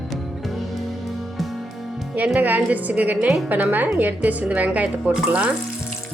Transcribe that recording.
எண்ணெய் காஞ்சிருச்சுங்க கண்ணே. இப்போ நம்ம எடுத்து வச்சிருந்த வெங்காயத்தை போட்டுக்கலாம்.